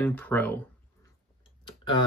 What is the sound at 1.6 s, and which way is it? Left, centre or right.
Tick-tock, centre.